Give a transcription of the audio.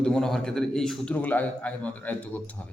মুনাফার ক্ষেত্রে এই সূত্রগুলো আগে আগে তোমাদের আয়ত্ত করতে হবে।